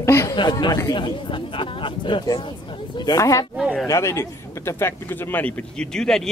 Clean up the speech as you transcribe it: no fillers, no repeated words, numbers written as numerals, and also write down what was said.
It might be me. Okay. You don't I have. Now they do. But the fact because of money. But you do that.